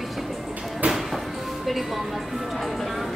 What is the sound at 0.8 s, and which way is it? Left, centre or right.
Music, right.